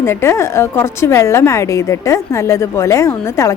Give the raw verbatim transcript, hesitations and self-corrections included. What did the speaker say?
എന്നിട്ട് കുറച്ച് വെള്ളം ആഡ് ചെയ്തിട്ട് നല്ലതുപോലെ ഒന്ന് തിള.